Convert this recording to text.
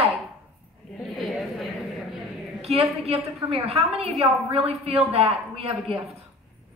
Give the gift of Premier. How many of y'all really feel that we have a gift?